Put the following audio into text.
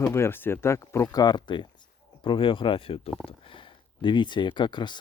Версія, так, про карти, про географію. Тобто, дивіться, яка краса.